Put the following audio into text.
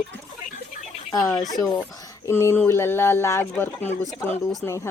So ಇನ್ನೇನು ಇಲ್ಲೆಲ್ಲ lab work ಮುಗಿಸ್ಕೊಂಡು ಸ್ನೇಹ.